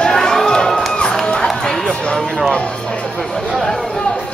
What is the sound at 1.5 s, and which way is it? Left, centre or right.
Run, centre.